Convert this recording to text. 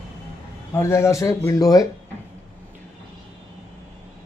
हर जगह से विंडो है।